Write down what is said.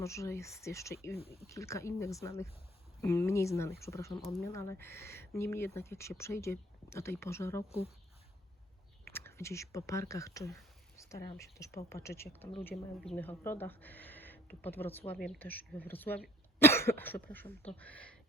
Może jest jeszcze kilka innych znanych, mniej znanych, przepraszam, odmian, ale niemniej jednak jak się przejdzie o tej porze roku gdzieś po parkach, czy starałam się też popatrzeć, jak tam ludzie mają w innych ogrodach, tu pod Wrocławiem też i we Wrocławiu, przepraszam, to.